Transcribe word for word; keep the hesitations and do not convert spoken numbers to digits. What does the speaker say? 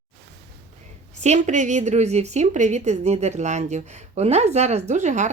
Всім привіт, друзі! Всім привіт із Нідерландів. У нас зараз дуже гарна.